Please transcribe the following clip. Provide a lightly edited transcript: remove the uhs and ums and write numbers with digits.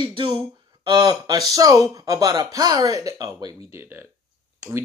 Do a show about a pirate? Oh, wait, we did that. We